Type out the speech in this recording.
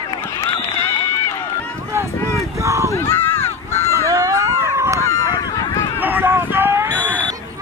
Go!